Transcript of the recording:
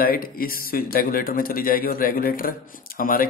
Light इस regulator में चली जाएगी और रेगुलेटर हमारे।